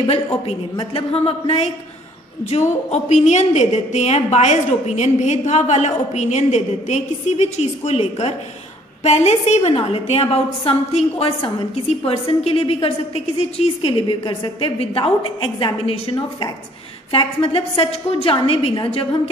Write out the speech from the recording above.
Opinion मतलब हम अपना एक जो ओपिनियन दे देते हैं, बायस्ड ओपिनियन, भेदभाव वाला ओपिनियन दे देते हैं किसी भी चीज़ को लेकर, पहले से ही बना लेते हैं अबाउट समथिंग और समवन, किसी पर्सन के लिए भी कर सकते हैं, किसी चीज़ के लिए भी कर सकते हैं, without examination of facts. Facts मतलब सच को जाने बिना जब हम